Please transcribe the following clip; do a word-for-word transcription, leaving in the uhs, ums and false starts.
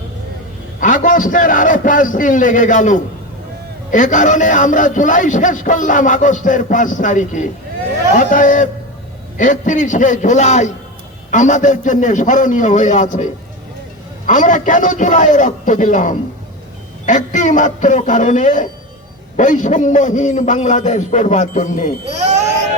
আগস্টের আরো পাঁচ দিন লেগে গেল। এ কারণে আমরা জুলাই শেষ করলাম আগস্টের পাঁচ তারিখে। অতএব একত্রিশে জুলাই আমাদের জন্য স্মরণীয় হয়ে আছে। আমরা কেন জুলাই রক্ত দিলাম? একটি মাত্র কারণে, বৈষম্যহীন বাংলাদেশ করবার জন্যে।